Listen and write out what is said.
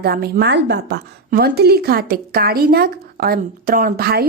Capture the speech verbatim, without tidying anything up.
ગામે માલબાપા, વંથલી ખાતે કાળીનાગ એમ ત્રણ ભાઈઓ.